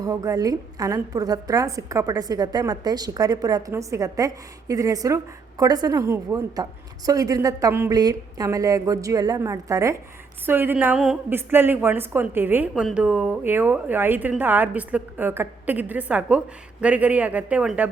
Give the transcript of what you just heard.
ಹೋಗಲ್ಲಿ ಅನಂತಪುರದ ಹತ್ರ ಸಿಕ್ಕಾಪಟ್ಟೆ ಸಿಗತ್ತೆ, ಮತ್ತು ಶಿಕಾರಿಪುರ ಹತ್ರನೂ ಸಿಗತ್ತೆ. ಇದ್ರ ಹೆಸರು ಕೊಡಸನ ಹೂವು ಅಂತ. ಸೊ ಇದರಿಂದ ತಂಬಳಿ ಆಮೇಲೆ ಗೊಜ್ಜು ಎಲ್ಲ ಮಾಡ್ತಾರೆ. ಸೊ ಇದು ನಾವು ಬಿಸಿಲಲ್ಲಿ ಒಣಸ್ಕೊತೀವಿ. ಒಂದು 5ರಿಂದ 6 ಬಿಸಿಲು ಕಟ್ಟಗಿದ್ರೆ ಸಾಕು, ಗರಿ ಗರಿ ಆಗುತ್ತೆ. ಒಂದು.